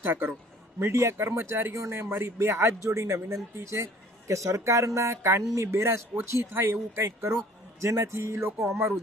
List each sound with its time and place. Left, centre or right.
0.0 s a man's voice: right
0.8 s speech: right
1.7 s speech: right
4.3 s speech: right
4.9 s speech: right